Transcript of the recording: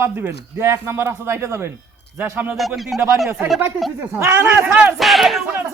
বাদ দিবেন, দিয়ে এক নাম্বার রাস্তা যাইতে যাবেন, যা সামনে দেখবেন তিনটা বাড়ি আছে। এটা বাইতে থুইছে স্যার। না না স্যার, স্যার।